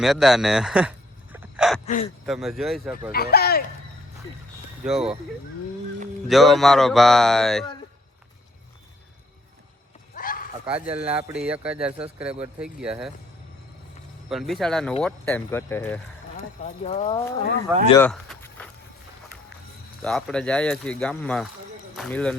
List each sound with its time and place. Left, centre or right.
0.0 s a sound: centre
2.0 s speech: centre
3.1 s speech: left
4.8 s speech: centre
6.2 s speech: centre
10.2 s horse: left
10.7 s speech: centre
14.3 s speech: centre
16.4 s speech: centre
17.8 s a sound: centre
20.0 s speech: centre